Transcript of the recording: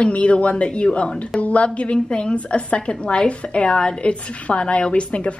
Me the one that you owned. I love giving things a second life, and it's fun. I always think of